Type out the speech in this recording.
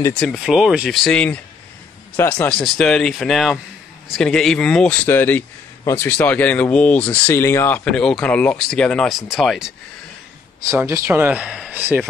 Timber floor, as you've seen, so that's nice and sturdy for now. It's going to get even more sturdy once we start getting the walls and ceiling up and it all kind of locks together nice and tight. So I'm just trying to see if